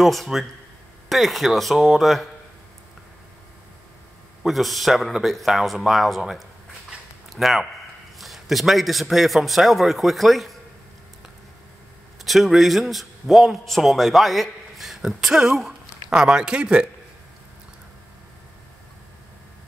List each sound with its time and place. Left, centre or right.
0.0 s a man's voice: centre
4.4 s a man's voice: centre
12.3 s a man's voice: centre